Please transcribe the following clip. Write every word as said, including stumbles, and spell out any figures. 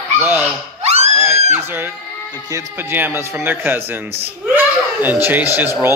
Whoa. All right, these are the kids' pajamas from their cousins. And Chase just rolled.